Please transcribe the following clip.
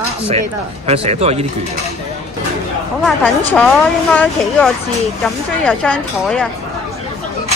唔記得。係成日都係呢啲券嘅。好啦，等咗應該幾個字，咁終於有張台啊！